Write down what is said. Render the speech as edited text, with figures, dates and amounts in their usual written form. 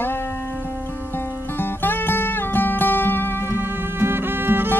(no speech)